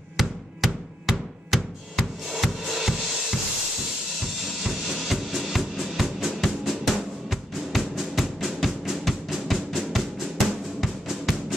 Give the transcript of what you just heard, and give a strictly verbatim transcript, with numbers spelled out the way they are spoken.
(no speech)